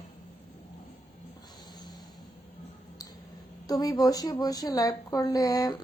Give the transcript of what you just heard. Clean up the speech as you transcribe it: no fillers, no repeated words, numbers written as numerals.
তুমি বসে বসে লাইভ করলে।